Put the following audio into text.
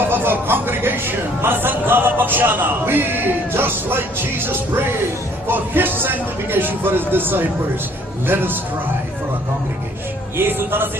Of our congregation. మన సంఘాల పక్షాన. We, just like Jesus prayed for his sanctification for his disciples, let us cry for our congregation. యేసు తన.